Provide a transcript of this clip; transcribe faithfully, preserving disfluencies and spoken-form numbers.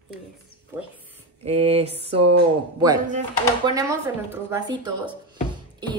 Y después. Eso. Bueno. Entonces lo ponemos en nuestros vasitos y